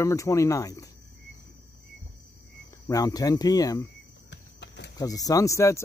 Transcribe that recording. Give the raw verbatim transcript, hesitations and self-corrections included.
November twenty-ninth, around ten P M, because the sun sets.